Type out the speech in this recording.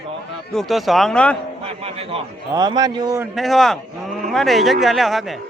ลูกตัวสองเนาะ บ้านในท้อง อ๋อมันอยู่ในท้องมาได้จักเดือนแล้วครับเนี่ย